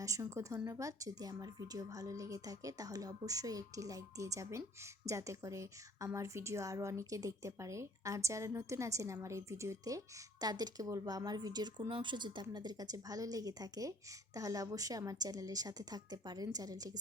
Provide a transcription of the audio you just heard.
অসংখ্য ধন্যবাদ। যদি আমার ভিডিও ভালো লেগে থাকে তাহলে অবশ্যই একটি লাইক দিয়ে যাবেন, যাতে করে আমার ভিডিও আরও অনেকে দেখতে পারে। আর যারা নতুন আছেন আমার এই ভিডিওতে, তাদেরকে বলবো আমার ভিডিওর কোনো অংশ যদি আপনাদের কাছে ভালো লেগে থাকে তাহলে অবশ্যই আমার চ্যানেলের সাথে থাকতে পারেন, চ্যানেলটিকে।